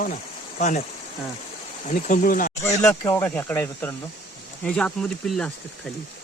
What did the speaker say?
हो ना पाण्यात आणि खंगळून. पहिला केवढा खेकडा आहे मित्रांनो. ह्याच्या आतमध्ये पिल्ल असतात खाली.